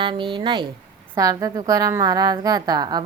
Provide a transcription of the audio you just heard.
मी नाही. सार्थ तुकाराम महाराज गाथा.